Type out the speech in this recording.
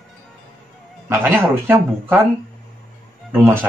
Makanya harusnya bukan rumah sakit.